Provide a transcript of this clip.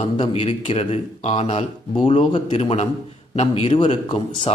பந்தம் இருக்கிறது. ஆனால் பூலோக திருமணம் நம் இருவருக்கும்.